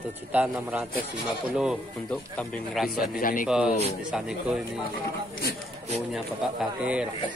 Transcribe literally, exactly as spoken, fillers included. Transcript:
Satu juta enam ratus lima puluh untuk kambing ramban Bisa- bisa ini, nego. Bos. Bisa nego ini. Punya Bapak Bakir.